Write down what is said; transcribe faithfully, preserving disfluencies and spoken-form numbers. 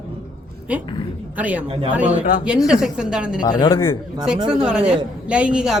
ഏ? അറിയാമോ? അറിയാമോ? എന്റെ സെക്സ് എന്താണെന്ന് നിനക്ക്? സെക്സ് എന്ന് പറഞ്ഞാൽ ലൈംഗിക.